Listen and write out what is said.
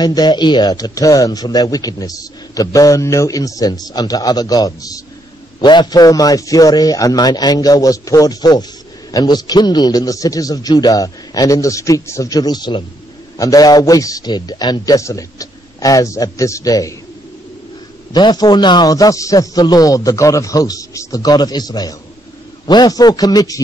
Their ear to turn from their wickedness, to burn no incense unto other gods. Wherefore my fury and mine anger was poured forth, and was kindled in the cities of Judah and in the streets of Jerusalem, and they are wasted and desolate, as at this day. Therefore now, thus saith the Lord, the God of hosts, the God of Israel, Wherefore commit ye